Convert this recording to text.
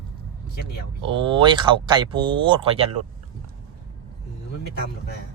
เขียนเอว โอ้ย เข้าใกล้โพด ข่อยย้านหลุด เออ มันไม่ต่ำหรอกนะ